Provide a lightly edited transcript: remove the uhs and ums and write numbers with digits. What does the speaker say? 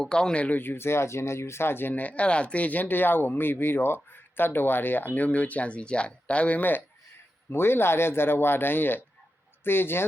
ကောင်းတယ်လို့ယူဆရခြင်းနဲ့ယူဆခြင်းနဲ့အဲ့ဒါသေခြင်းတရားကိုမိပြီးတော့သတ္တဝါတွေကအမျိုးမျိုးကြံစည်ကြတယ်။ဒါပေမဲ့မွေးလာတဲ့သတ္တဝါတိုင်းရဲ့သေခြင်း